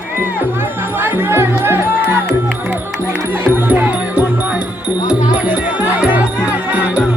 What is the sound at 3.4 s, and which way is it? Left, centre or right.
Music, right.